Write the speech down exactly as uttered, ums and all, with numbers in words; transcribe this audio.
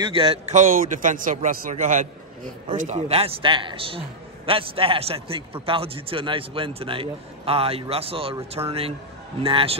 You get co-defense soap wrestler. Go ahead. First off, that stash. That stash, I think, propelled you to a nice win tonight. Yep. Uh, you wrestle a returning national.